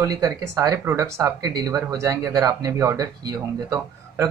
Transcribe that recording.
करके सारे प्रोडक्ट्स आपके डिलीवर हो जाएंगे अगर आपने भी ऑर्डर किए होंगे तो। और।